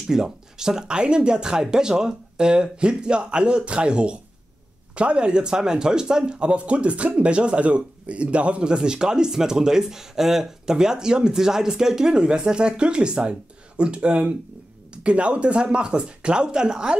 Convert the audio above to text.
Statt einem der drei Becher hebt ihr alle drei hoch. Klar werdet ihr zweimal enttäuscht sein, aber aufgrund des dritten Bechers, also in der Hoffnung, dass nicht gar nichts mehr drunter ist, da werdet ihr mit Sicherheit das Geld gewinnen und ihr werdet sehr, sehr glücklich sein. Und genau deshalb macht das. Glaubt an